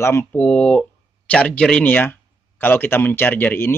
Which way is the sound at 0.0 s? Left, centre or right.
Left.